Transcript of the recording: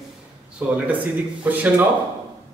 So let us see the question now.